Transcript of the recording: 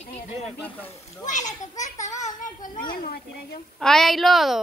Ay, hay lodo.